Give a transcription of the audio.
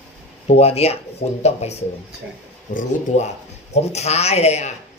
ตัวเนี้ยคุณต้องไปเสริม ใช่ รู้ตัว ผมท้ายเลยอ่ะ